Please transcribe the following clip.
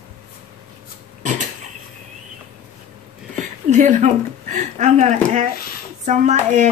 Then I'm gonna add some of my egg.